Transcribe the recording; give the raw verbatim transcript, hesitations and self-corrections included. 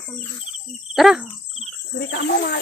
Tara. Diri ka mo mga.